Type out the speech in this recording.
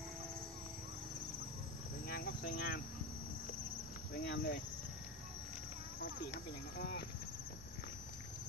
สวยงามครับสวยงาม สวยงามเลย เอาปีกครับเป็นอย่างนั้น